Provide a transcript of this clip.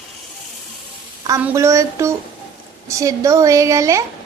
আমগুলো একটু সেদ্ধ হয়ে গেলে।